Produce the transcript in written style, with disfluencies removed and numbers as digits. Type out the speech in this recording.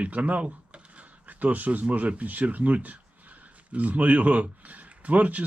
Канал. Хто щось може підчеркнути з моєго творчества.